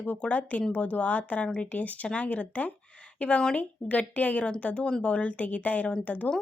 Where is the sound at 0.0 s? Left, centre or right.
Left.